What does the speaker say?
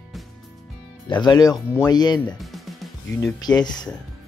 La valeur moyenne d'une pièce.